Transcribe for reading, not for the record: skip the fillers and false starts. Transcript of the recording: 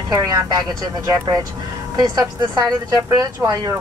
Carry-on baggage in the JetBridge. Please step to the side of the JetBridge while you are